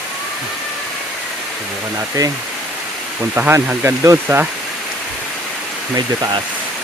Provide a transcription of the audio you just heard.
Subukan natin puntahan hanggang doon sa medyo taas.